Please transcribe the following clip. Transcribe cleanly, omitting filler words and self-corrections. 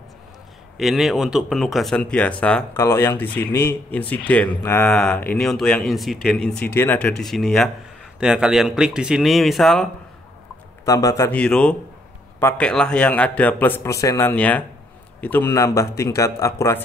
Ini untuk penugasan biasa. Kalau yang di sini insiden. Nah, ini untuk yang insiden-insiden ada di sini ya. Tinggal kalian klik di sini, misal tambahkan hero, pakailah yang ada plus persenannya, itu menambah tingkat akurasi.